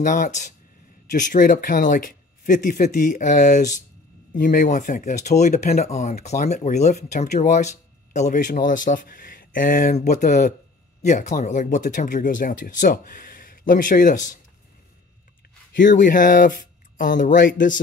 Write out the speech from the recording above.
Not just straight up kind of like 50-50 as you may want to think. That's totally dependent on climate, where you live, temperature-wise, elevation, all that stuff, and what the, yeah, climate, like what the temperature goes down to. So let me show you this. Here we have on the right, this